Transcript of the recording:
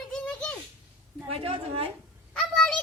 কয়টা বাজে ভাই?